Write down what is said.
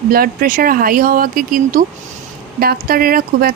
Blood pressure high হওয়াকে কিন্তু ডাক্তারেরা খুব।